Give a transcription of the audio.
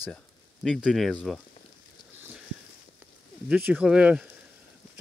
Nigdy nie jest zła. Dzieci chore.